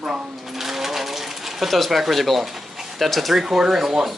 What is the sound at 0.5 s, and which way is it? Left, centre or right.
Sewing machine, centre.